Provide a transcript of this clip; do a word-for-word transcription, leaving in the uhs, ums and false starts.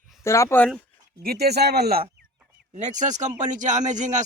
तर आपण गीते साहेबांना नेक्सस कंपनीचे अमेझिंग.